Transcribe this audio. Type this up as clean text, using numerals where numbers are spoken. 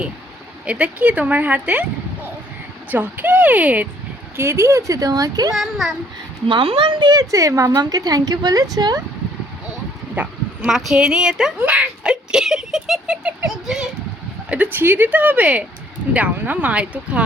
এটা কি তোমার হাতে? চকলেট। কে দিয়েছে তোমাকে? মাম্মাম দিয়েছে। মাম্মামকে thank you বলেছো? দাও, মা খেয়ে নি এটা। এটা ছিঁড়ে দিতে হবে? দাও না, মা একটু খা।